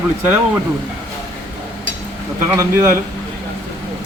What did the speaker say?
വിളിച്ചാലേ പോകാൻ പറ്റുള്ളൂ. എത്ര കണ്ടന്റ് ചെയ്താലും.